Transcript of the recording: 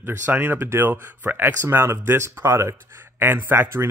They're signing up a deal for X amount of this product and factoring